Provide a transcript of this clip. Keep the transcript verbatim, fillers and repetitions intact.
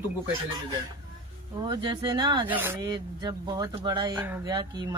तुमको कैसे लेके गए? वो जैसे ना जब ये जब बहुत बड़ा ये हो गया कि।